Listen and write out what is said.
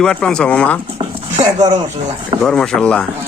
But পানছ মামা? গরম মশলা। গরম মশলা।